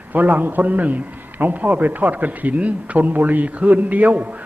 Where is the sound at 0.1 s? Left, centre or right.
Right.